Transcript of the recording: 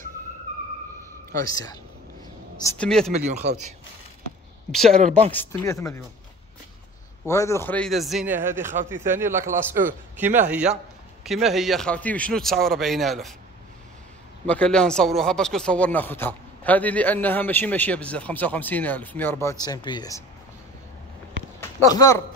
هاي السعر 600 مليون خاوتي، بسعر البنك 600 مليون. وهذه الخريده الزينة هذه خاوتي ثاني la Classe E كيما هي كيما هي خاوتي، وشنو 49,000. ما كان لها نصوروها parce que صورنا خوتها هذه لأنها ماشي ماشية بزاف، 55,000، 194 PS. الأخضر.